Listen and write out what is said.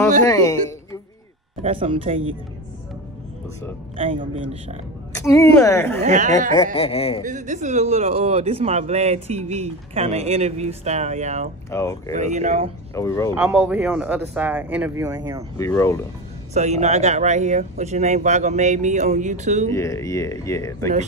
I'm saying? I got something to tell you. What's up? I ain't gonna be in the shop. This is a little, this is my Vlad TV kind of interview style, y'all. Oh, okay. But, you know, oh, we rolling. I'm over here on the other side interviewing him. We rolling. So, you know, I got right here, what's your name? Vago Made Me on YouTube. Yeah. Thank you.